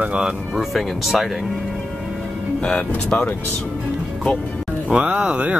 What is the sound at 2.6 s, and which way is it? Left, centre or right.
Speech, centre.